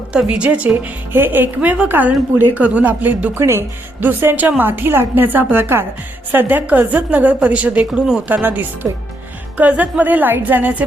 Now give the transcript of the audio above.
फक्त विजेचे हे एकमेव कारण पुढे करून आपले दुखणे दुसऱ्यांच्या माथी लाटण्याचा प्रकार सध्या कर्जत नगर परिषदेकडून होताना दिसतोय. कर्जतमध्ये लाईट जाण्याचे.